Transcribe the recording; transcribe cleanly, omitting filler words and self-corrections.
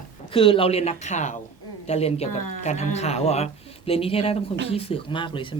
คือเราเรียนนักข่าวจะเรียนเกี่ยวกับการทำข่าวว่าเรียนนิเทศได้ต้องคนขี้เสือกมากเลยใช่ไหม